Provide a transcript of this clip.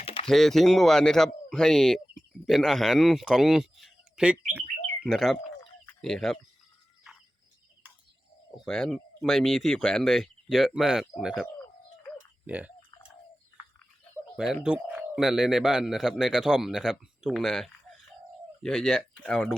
เททิ้งเมื่อวานนี้ครับ ให้เป็นอาหารของพริกนะครับ นี่ครับ แขวนไม่มีที่แขวนเลย เยอะมากนะครับ เนี่ย แขวนทุกนั่นเลยในบ้านนะครับ ในกระท่อมนะครับ ทุ่งนา เยอะแยะเอาดู